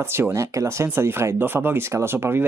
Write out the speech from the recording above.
Che l'assenza di freddo favorisca la sopravvivenza.